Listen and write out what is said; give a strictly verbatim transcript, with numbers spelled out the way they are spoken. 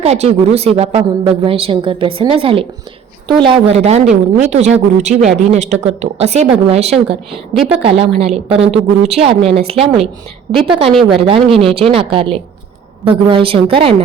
दीपकाची गुरुसेवा पाहून भगवान शंकर प्रसन्न झाले. तुला वरदान देऊन मी तुझ्या गुरुची व्याधी नष्ट करतो, असे भगवान शंकर दीपकाला म्हणाले. परंतु गुरुची आज्ञा नसल्यामुळे दीपकाने वरदान घेण्याचे नाकारले. भगवान शंकरांना.